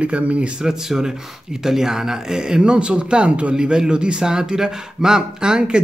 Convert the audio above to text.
Amministrazione italiana, e non soltanto a livello di satira, ma anche